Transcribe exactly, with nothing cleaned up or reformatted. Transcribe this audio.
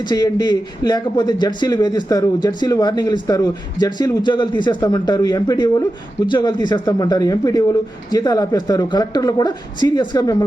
చేయండి, లేకపోతే జడ్సీలు వేధిస్తారు, జడ్సీలు వార్నింగ్లు ఇస్తారు, జడ్సీలు ఉద్యోగాలు తీసేస్తామంటారు, ఎంపీడీఓలు ఉద్యోగాలు తీసేస్తామంటారు, ఎంపీడీఓలు జీతాలు ఆపేస్తారు, కలెక్టర్లు కూడా సీరియస్గా మిమ్మల్ని.